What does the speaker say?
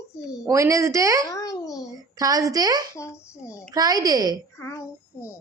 Wednesday, Thursday, Friday.